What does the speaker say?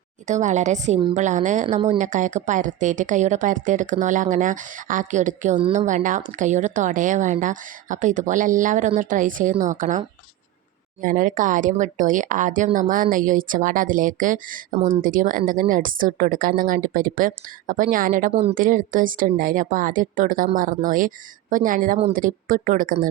ഇത് വളരെ സിമ്പിളാണ്. നമ്മൾ ഉന്നക്കായൊക്കെ പരത്തിയിട്ട് കൈയോടെ പരത്തിയെടുക്കുന്ന പോലെ അങ്ങനെ ആക്കിയെടുക്കുകയൊന്നും വേണ്ട, കൈയോട് തൊടയേ വേണ്ട. അപ്പോൾ ഇതുപോലെ എല്ലാവരും ഒന്ന് ട്രൈ ചെയ്ത് നോക്കണം. ഞാനൊരു കാര്യം വിട്ടുപോയി. ആദ്യം നമ്മൾ നെയ്യൊഴിച്ചപാട് അതിലേക്ക് മുന്തിരിയും എന്തെങ്കിലും നട്ട്സ് ഇട്ട് കൊടുക്കുക, എന്തെങ്കിലും അണ്ടിപ്പരിപ്പ്. അപ്പോൾ ഞാനിവിടെ മുന്തിരി എടുത്ത് വെച്ചിട്ടുണ്ടായിരുന്നു. അപ്പോൾ ആദ്യം ഇട്ട് കൊടുക്കാൻ മറന്നുപോയി. അപ്പോൾ ഞാനിതാ മുന്തിരി ഇപ്പം ഇട്ട് കൊടുക്കുന്നുണ്ട്.